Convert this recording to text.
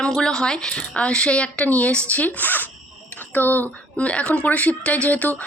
গুলো হয় সেই একটা নিয়ে এসেছি। তো এখন পুরো শীতটাই যেহেতু।